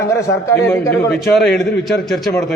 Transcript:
ಹಂಗಾರೆ ಸರ್ಕಾರಿ ನಿಮ್ಮ ಅಧಿಕಾರಿಗಳು ವಿಚಾರ ಹೇಳಿದ್ರೆ ವಿಚಾರ ಚರ್ಚೆ ಮಾಡ್ತಾ.